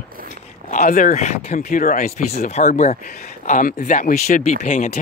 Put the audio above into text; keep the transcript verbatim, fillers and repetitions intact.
Other computerized pieces of hardware um, that we should be paying attention.